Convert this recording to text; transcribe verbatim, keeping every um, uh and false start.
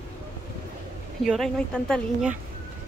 Y ahora no hay tanta línea.